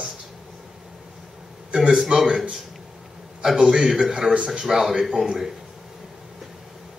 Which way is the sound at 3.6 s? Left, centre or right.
Centre.